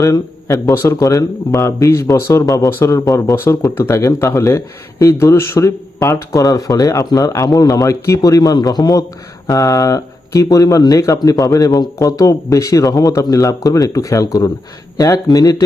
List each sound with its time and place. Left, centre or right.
0.0 s speech: left
2.6 s speech: left
6.4 s speech: left
7.9 s speech: left